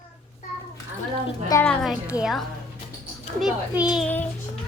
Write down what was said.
따라갈게요. 삐삐.